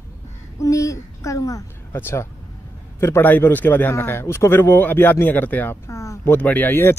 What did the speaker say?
नहीं करूँगा। अच्छा, फिर पढ़ाई पर उसके बाद ध्यान रखा है उसको, फिर वो अब याद नहीं करते आप। हाँ। बहुत बढ़िया, ये।